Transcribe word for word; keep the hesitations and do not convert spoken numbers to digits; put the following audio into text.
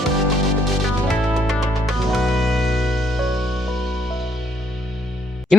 In